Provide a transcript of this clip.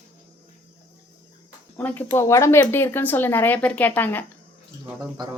உனக்கு இப்போ உடம்பு எப்படி இருக்குன்னு சொல்லி நிறைய பேர் கேட்டாங்க. உடம்பு.